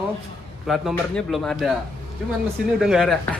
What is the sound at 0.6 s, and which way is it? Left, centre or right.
Speech, centre.